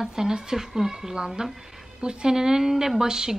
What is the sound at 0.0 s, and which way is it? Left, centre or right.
A woman's voice, centre.